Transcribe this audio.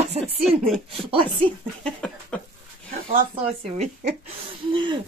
Лососиный, лосиный, лососевый.